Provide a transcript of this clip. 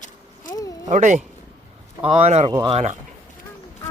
അവിടെ ആന ഇറങ്ങും, ആന.